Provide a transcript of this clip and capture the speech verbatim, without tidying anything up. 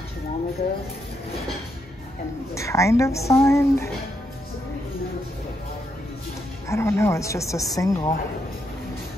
Kind of signed. I don't know, it's just a single.